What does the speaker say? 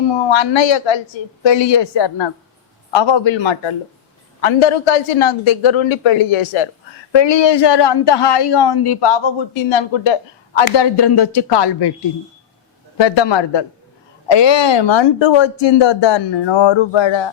అన్నయ్య కలిసి పెళ్లి చేశారు నాకు అహోబిల్ మఠంలో. అందరూ కలిసి నాకు దగ్గరుండి పెళ్లి చేశారు. అంత హాయిగా ఉంది. పాప పుట్టింది అనుకుంటే ఆ దరిద్రం వచ్చి కాలు పెట్టింది పెద్ద మరదలు. ఏమంటూ వచ్చిందో దాన్ని నోరు బడ.